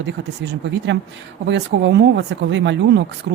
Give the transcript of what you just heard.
Дихати свіжим повітрям. Обов'язкова умова — це коли малюнок.